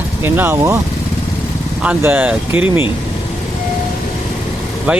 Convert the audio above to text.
என்ன ஆகும்? அந்த கிருமி.